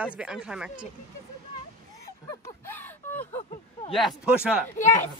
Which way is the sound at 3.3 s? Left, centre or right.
Left.